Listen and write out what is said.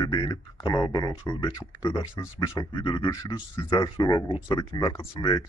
Beğenip kanala abone olursanız beni çok mutlu edersiniz. Bir sonraki videoda görüşürüz. Sizler Survivor All Star'a kimler katılsın veya